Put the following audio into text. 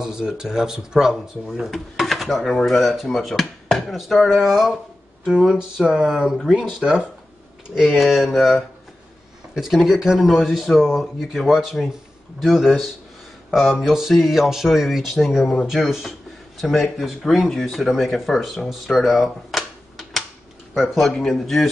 Causes it to have some problems, so we're not going to worry about that too much. I'm going to start out doing some green stuff, and it's going to get kind of noisy, so you can watch me do this. You'll see, I'll show you each thing I'm going to juice to make this green juice that I'm making first. So I'll start out by plugging in the juice.